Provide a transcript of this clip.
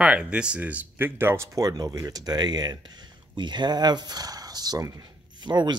All right, this is Big Dog's Portnovo here today, and we have some flow.